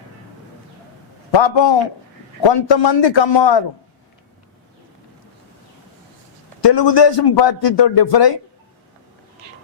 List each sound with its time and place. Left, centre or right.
1.3 s a man's voice: left
6.6 s a man's voice: left